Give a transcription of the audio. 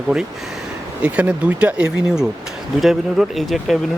করি। এখানে দুইটা এভিনিউ রোড, এই যে একটা এভিনিউ।